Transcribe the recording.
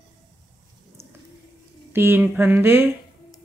3 फंदे।